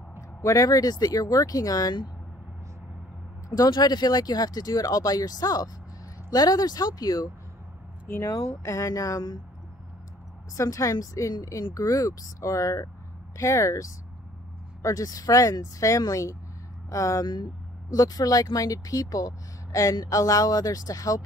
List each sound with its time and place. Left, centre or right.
0.4 s speech: left
4.2 s speech: left
8.3 s speech: left
10.5 s speech: left
13.4 s speech: left
14.8 s speech: left
17.9 s speech: left